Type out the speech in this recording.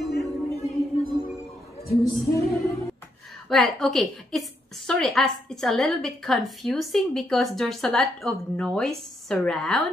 Well, okay, it's sorry, as it's a little bit confusing because there's a lot of noise around.